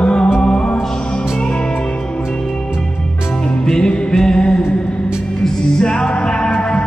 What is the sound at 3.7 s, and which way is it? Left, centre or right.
Music, centre.